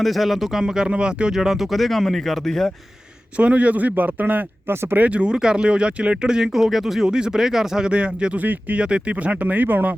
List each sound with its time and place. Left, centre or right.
0.0 s speech: centre
0.6 s speech: centre
1.3 s speech: centre
3.3 s a man's voice: right
4.7 s speech: right
4.9 s speech: right
8.4 s speech: right